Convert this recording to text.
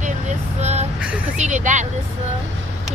Lissa, Conceited that Lissa.